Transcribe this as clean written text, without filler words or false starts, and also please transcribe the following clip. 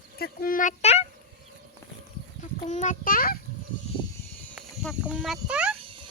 ঠাকুমাতা, ঠাকুমাতা, ঠাকুমাতা।